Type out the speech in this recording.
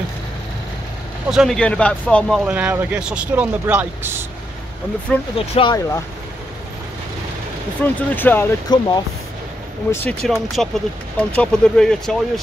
I was only going about 4 mile an hour, I guess. I stood on the brakes, and the front of the trailer had come off, and we're sitting on top of the rear tyres.